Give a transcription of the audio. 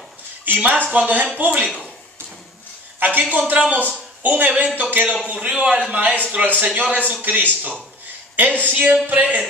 Y más cuando es en público. Aquí encontramos un evento que le ocurrió al Maestro, al Señor Jesucristo. Él siempre